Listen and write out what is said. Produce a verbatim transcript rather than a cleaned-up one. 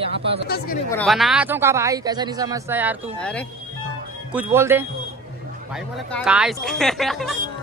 यहाँ पर बना तो का भाई, कैसे नहीं समझता यार तू। अरे कुछ बोल दे भाई, बोला का।